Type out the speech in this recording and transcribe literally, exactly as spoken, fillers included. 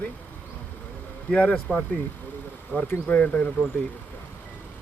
TRS party working president అయినటువంటి.